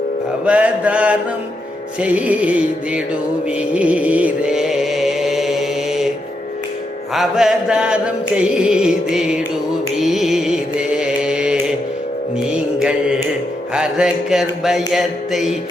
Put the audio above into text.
அவதாரம் செய்திடுவீரே, அவதாரம் செய்திடுவீரே. நீங்கள் அரக்கர் பயத்தை.